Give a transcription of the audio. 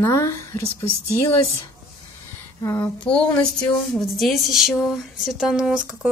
Она распустилась полностью. Вот здесь еще цветонос какой.